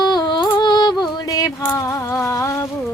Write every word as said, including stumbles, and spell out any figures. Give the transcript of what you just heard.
বলে ভাবো।